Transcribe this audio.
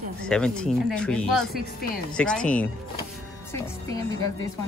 17 And then trees. Well, 16. 16. Right? 16 because this one.